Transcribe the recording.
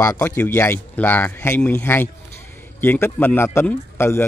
Và có chiều dài là 22. Diện tích mình là tính từ.